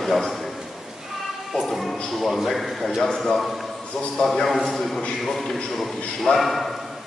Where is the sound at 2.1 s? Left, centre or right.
Centre.